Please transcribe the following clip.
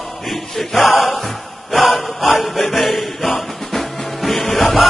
بی شکست در قلب میدان.